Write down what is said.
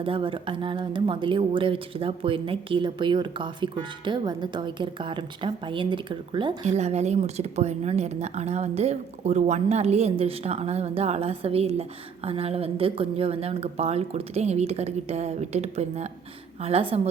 தான் வரும். அதனால் வந்து முதலே ஊற வச்சுட்டு தான் போயிருந்தேன். கீழே போய் ஒரு காஃபி குடிச்சிட்டு வந்து துவைக்கிறதுக்கு ஆரம்பிச்சிட்டேன். பையன் எந்திரிக்கிறதுக்குள்ளே எல்லா வேலையும் முடிச்சுட்டு போயிடணும்னு இருந்தேன். ஆனால் வந்து ஒரு 1 ஹவர்லேயே எந்திரிச்சிட்டான். ஆனால் வந்து அலாசவே இல்லை. அதனால் வந்து கொஞ்சம் வந்து அவனுக்கு பால் கொடுத்துட்டு எங்கள் வீட்டுக்காரர்கிட்ட விட்டுட்டு போயிருந்தேன். அலாசும்.